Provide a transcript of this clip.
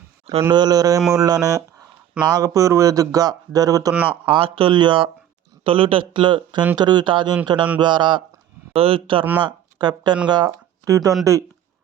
2023లోనే నాగపూర్ వేదికగా జరుగుతున్న ఆస్ట్రేలియా తొలి టెస్టులో సెంచరీ సాధించడం ద్వారా రోహిత్ శర్మ కెప్టెన్గా టీ20.